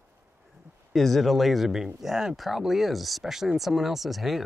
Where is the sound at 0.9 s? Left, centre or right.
Centre.